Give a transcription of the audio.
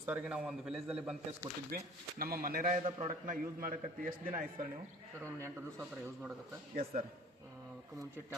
ಸರ್ಗೆ ನಾವು ಒಂದು ವಿಲೇಜಲ್ಲಿ ಬಂದು ಕೇಸ್ ಕೊಟ್ಟಿದ್ವಿ. ನಮ್ಮ ಮನೆರಾಯದ ಪ್ರಾಡಕ್ಟ್ನ ಯೂಸ್ ಮಾಡಕತ್ತಿ ಎಷ್ಟು ದಿನ ಆಯ್ತು ಸರ್ ನೀವು? ಸರ್, ಒಂದು 8 ದಿವಸ ಹತ್ರ ಯೂಸ್ ಮಾಡಕತ್ತ. Yes sir. ಅದಕ್ಕೆ ಮುಂಚೆ.